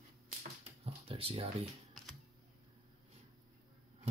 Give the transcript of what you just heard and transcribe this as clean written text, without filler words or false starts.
Oh, there's Yachty.